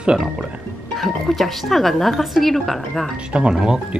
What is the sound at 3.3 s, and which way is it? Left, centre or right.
Speech, centre.